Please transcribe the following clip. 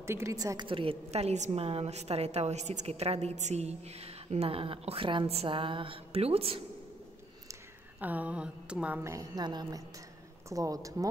Tigrica, ktorý je talizmán v starej taoistickej tradícii na ochranca pľúc. Tu máme na námet Claude.